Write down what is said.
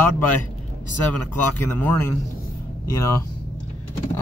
By 7 o'clock in the morning, you know.